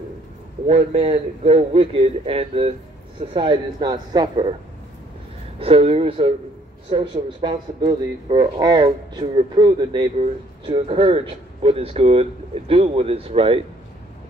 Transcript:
One man go wicked and the society does not suffer. So there is a social responsibility for all to reprove their neighbor, to encourage what is good, do what is right.